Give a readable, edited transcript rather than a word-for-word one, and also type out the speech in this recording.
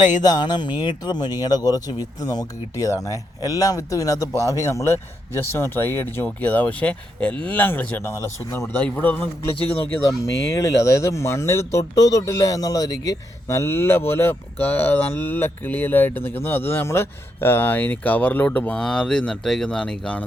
ഇതാണ് മീറ്റർ മുരിങ്ങയുടെ കുറച്ച് വിത്ത് നമുക്ക് കിട്ടിയതാണ്. എല്ലാം വിത്തും ഇതിനകത്ത് പാവി നമ്മൾ ജസ്റ്റ് ഒന്ന് ട്രൈ അടിച്ച് നോക്കിയതാണ്. പക്ഷേ എല്ലാം കിളിച്ച് കേട്ടോ, നല്ല സുന്ദരപ്പെടുത്ത. ഇവിടെ ഒരെണ്ണം കിളിച്ചേക്ക് നോക്കിയതാണ് മേളിൽ, അതായത് മണ്ണിൽ തൊട്ടോ തൊട്ടില്ല എന്നുള്ള രീതിക്ക് നല്ല പോലെ നല്ല കിളിയിലായിട്ട് നിൽക്കുന്നു. അത് നമ്മൾ ഇനി കവറിലോട്ട് മാറി നട്ടേക്കുന്നതാണ് ഈ കാണുന്നത്.